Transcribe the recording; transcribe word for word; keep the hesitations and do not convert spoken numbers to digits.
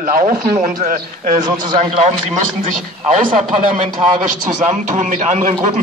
Laufen und äh, sozusagen glauben, sie müssten sich außerparlamentarisch zusammentun mit anderen Gruppen.